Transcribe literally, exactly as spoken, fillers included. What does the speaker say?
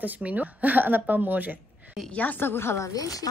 Минут, она поможет. Я собрала вещи.